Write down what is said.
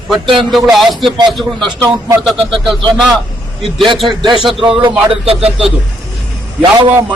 ಬಟ್ಟೆ ಅಂಗಡಿಗಳು, ಆಸ್ತಿ ಪಾಸ್ತಿಗಳು ನಷ್ಟ ಉಂಟು ಮಾಡ್ತಕ್ಕಂಥ ಕೆಲಸವನ್ನ ಈ ದೇಶದ್ರೋಹಿಗಳು ಮಾಡಿರ್ತಕ್ಕಂಥದ್ದು. ಯಾವ.